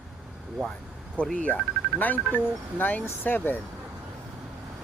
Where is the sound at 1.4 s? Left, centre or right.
Left.